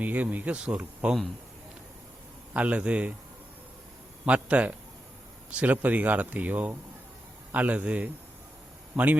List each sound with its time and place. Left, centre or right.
0.0 s speech: right
2.5 s speech: centre
4.3 s speech: centre